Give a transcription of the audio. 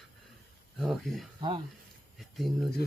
আমাকে হ্যাঁ। তিন নদী।